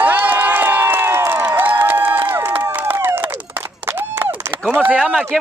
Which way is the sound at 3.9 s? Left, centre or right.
Right.